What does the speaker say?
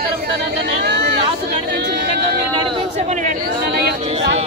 రాజు నడిపించిన విధంగా మీరు నడిపించమని అడుగుతున్నానయ్యా.